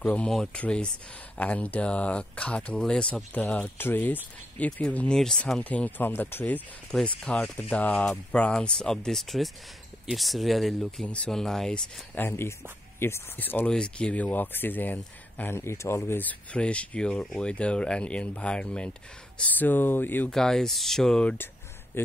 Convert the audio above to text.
Grow more trees and cut less of the trees. If you need something from the trees, please cut the branch of these trees. It's really looking so nice, and it's always give you oxygen, and it always fresh your weather and environment. So you guys should